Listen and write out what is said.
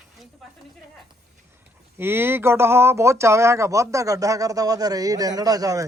એ ગડહો બહુ જ ચાવે હા કે બધા ગડ્ઢા કરતા વધારે એ ડેંડડા ચાવે.